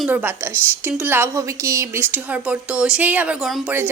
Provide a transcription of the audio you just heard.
সুন্দর বাতাস, কিন্তু লাভ হবে কি, বৃষ্টি হওয়ার পর তো সেই আবার গরম পড়ে।